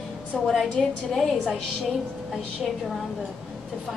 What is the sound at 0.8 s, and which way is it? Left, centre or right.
Speech, centre.